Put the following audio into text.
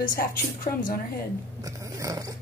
There's half-chewed crumbs on her head.